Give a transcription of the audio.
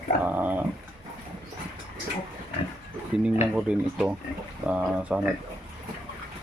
Tiningnan ko rin ito. Sana.